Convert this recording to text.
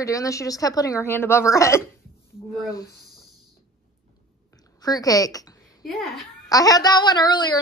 Doing this, she just kept putting her hand above her head. Gross. Fruitcake. Yeah. I had that one earlier.